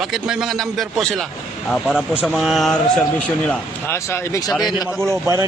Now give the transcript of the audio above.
Bakit may mga number po sila? Para po sa mga reservation nila. Sa ibig sabihin, Para hindi magulo, para.